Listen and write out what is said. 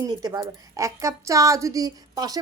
নিতে পারবে। এক কাপ চা যদি পাশে।